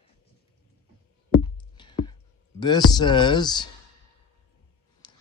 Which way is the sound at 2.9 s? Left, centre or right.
Centre.